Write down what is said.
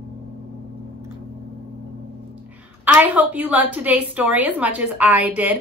I hope you loved today's story as much as I did.